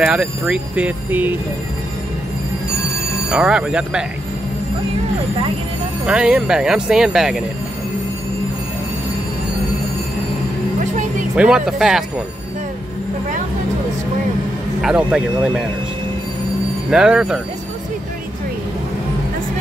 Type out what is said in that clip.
Out at 350. All right, we got the bag. Oh, you're really bagging it up. I am bagging. I'm sandbagging it. Which one do you think's We want the fast one. The round ones or the square ones? I don't think it really matters. Another 30. It's supposed to be 33. That's